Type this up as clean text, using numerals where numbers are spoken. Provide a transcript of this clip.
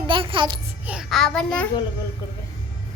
দেখাচ্ছি আবার না। গোল গোল করবে।